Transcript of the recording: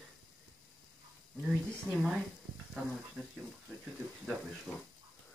Ну иди снимай постановочную съемку. Что ты сюда пришел?